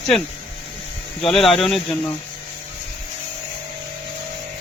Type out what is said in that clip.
জলের আয়রনের জন্য।